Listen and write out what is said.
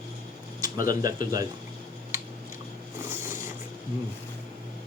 Maganda to, guys.